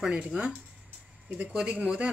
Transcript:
பண்ணிவிடுங்க. இது கொதிக்கும் போது.